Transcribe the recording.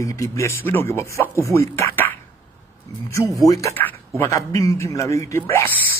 Vérité blesse. We don't give a fuck, ou voye kaka. M di w voye kaka. Ou pa ka vin di m la vérité blesse.